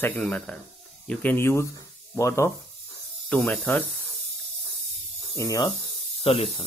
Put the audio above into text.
Second method. You can use both of two methods in your solution.